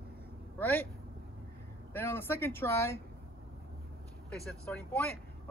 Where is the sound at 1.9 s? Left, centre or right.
Centre.